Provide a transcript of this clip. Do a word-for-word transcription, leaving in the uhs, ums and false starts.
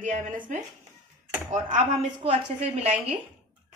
दिया है मैंने इसमें। और अब हम इसको अच्छे से मिलाएंगे।